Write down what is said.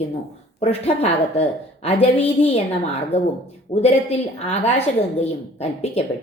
പൃഷ്ഠഭാഗത്ത് അജവീഥി എന്ന മാർഗവും ഉദരത്തിൽ ആകാശഗംഗയും കൽപ്പിക്കപ്പെട്ടിരിക്കുന്നു.